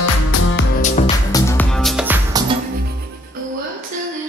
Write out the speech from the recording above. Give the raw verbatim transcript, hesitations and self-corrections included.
The world's a little.